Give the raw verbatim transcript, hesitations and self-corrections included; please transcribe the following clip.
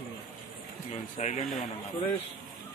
సైలెంట్గా. సురేష్.